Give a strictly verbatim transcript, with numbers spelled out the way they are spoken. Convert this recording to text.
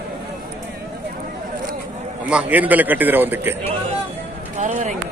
ಅಮ್ಮ, ಏನ್ ಬೆಲೆ ಕಟ್ಟಿದಿರ ಒಂದಕ್ಕೆ?